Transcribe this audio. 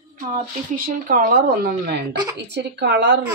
Artificial കളറൊന്നും വേണ്ട, ഇച്ചിരി കളറിന്.